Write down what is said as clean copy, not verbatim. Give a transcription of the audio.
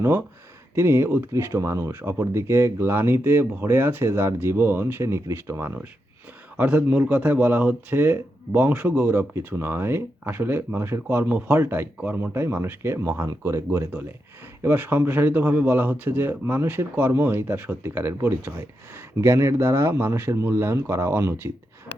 তিনি উৎকৃষ্ট মানুষ। অপরদিকে গ্লানিতে ভরে আছে যার জীবন, সে নিকৃষ্ট মানুষ। অর্থাৎ মূল কথায় বলা হচ্ছে বংশগৌরব কিছু নয়, আসলে মানুষের কর্মফলটাই, কর্মটাই মানুষকে মহান করে গড়ে তোলে। এবার সম্প্রসারিতভাবে বলা হচ্ছে যে মানুষের কর্মই তার সত্যিকারের পরিচয়। জ্ঞানের দ্বারা মানুষের মূল্যায়ন করা অনুচিত।